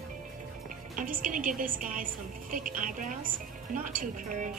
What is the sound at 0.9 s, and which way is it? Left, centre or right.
A woman's voice, right.